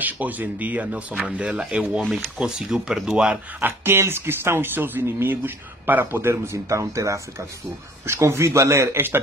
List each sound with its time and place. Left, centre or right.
0.0 s speech: right
1.1 s speech: centre
3.6 s speech: right